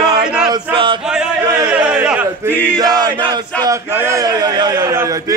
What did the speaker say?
Nusach, Tida Nusach,